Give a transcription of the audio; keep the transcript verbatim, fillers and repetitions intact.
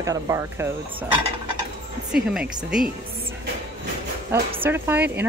Got a barcode, so let's see who makes these. Oh, certified